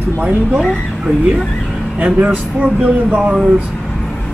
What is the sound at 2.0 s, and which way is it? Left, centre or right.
Speech, right.